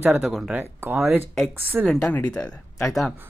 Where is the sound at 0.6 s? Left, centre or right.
Right.